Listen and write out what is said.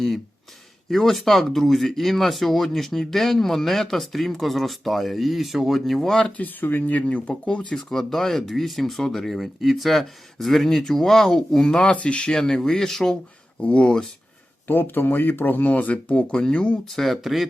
І ось так, друзі, і на сьогоднішній день монета стрімко зростає. Її сьогодні вартість в сувенірній упаковці складає 2700 гривень. І це, зверніть увагу, у нас іще не вийшов лось. Тобто мої прогнози по коню — це 3.